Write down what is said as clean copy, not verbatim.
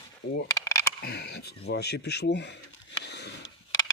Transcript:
О, важче пішло.